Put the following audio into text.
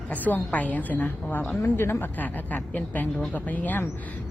ก็ส่วงไปจั่งซี้นะ เพราะว่ามันอยู่นำอากาศ อากาศเปลี่ยนแปลงดู๋ ก็พยายาม